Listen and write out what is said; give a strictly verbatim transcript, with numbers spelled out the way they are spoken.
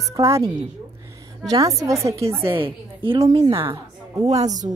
Clarinho. Já se você quiser iluminar o azul